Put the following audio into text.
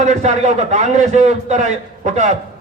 మొదటిసారిగా ఒక కాంగ్రెస్ ఒక